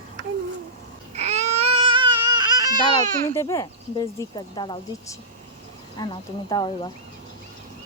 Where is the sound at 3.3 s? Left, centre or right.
Centre.